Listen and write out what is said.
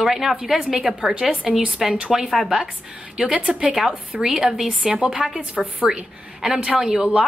Right now, if you guys make a purchase and you spend 25 bucks, you'll get to pick out 3 of these sample packets for free. And I'm telling you, a lot